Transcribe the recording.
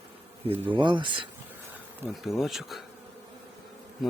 Відбувалась. От пилочок.